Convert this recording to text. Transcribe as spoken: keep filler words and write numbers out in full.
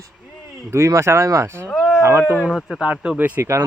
দুই মাস আড়াই মাস? আমার তো মনে হচ্ছে তার চেয়েও বেশি, কারণ।